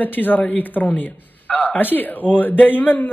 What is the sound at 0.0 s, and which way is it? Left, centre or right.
Speech, left.